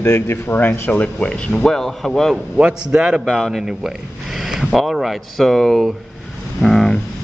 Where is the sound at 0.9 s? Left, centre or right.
Centre.